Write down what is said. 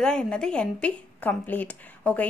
தான் என்னது? NP complete. Okay.